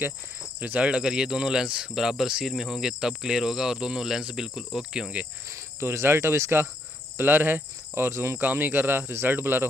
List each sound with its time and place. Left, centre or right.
0.6 s speech: right
5.5 s cricket: right
7.2 s speech: right
8.4 s speech: right